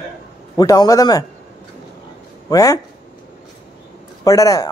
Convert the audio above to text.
उठाऊंगा तो मैं। वह पड़ा रहा।